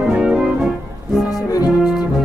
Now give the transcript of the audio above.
久しぶりに聞きま。